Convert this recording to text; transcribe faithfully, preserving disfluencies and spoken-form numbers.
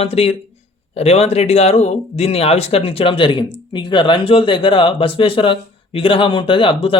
ముఖ్యమంత్రి రేవంత్ రెడ్డి గారు దీన్ని ఆవిష్కరించడం జరిగింది. మీకు ఇక్కడ రంజోల్ దగ్గర బసవేశ్వర విగ్రహం ఉంటుంది, అద్భుతంగా.